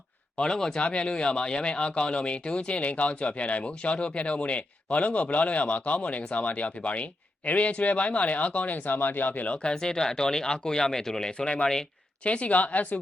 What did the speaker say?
ဘောလုံးကိုကြားဖြတ်လို့ရမှာအရမ်းပဲအားကောင်းလို့ပြီးတူးချင်းလိန်ကောင်းကျော်ဖြတ်နိုင်မှုရှော့ထိုးဖြတ်ထုတ်မှုနဲ့ဘောလုံးကိုဘလော့လုပ်ရမှာကောင်းမွန်တဲ့ကစားသမားတစ်ယောက်ဖြစ်ပါတယ်။ Area ကျွဲပိုင်းမှာလည်းအားကောင်းတဲ့ကစားသမားတစ်ယောက်ဖြစ်လို့ခံစစ်အတွက်အတော်လေးအားကိုးရမယ့်သူလို့လည်းဆိုနိုင်ပါတယ်။ Chelsea က SU